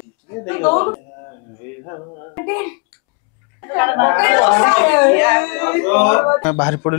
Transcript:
ବାହାରି ପଡ଼ିଲୁ।